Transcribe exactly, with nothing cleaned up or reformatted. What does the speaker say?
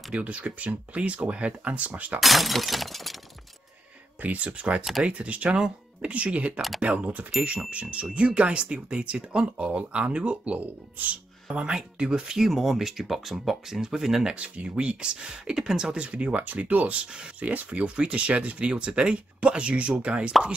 Video description, please go ahead and smash that like button. Please subscribe today to this channel, making sure you hit that bell notification option so you guys stay updated on all our new uploads. Now, I might do a few more mystery box unboxings within the next few weeks. It depends how this video actually does. So yes, feel free to share this video today. But as usual guys, please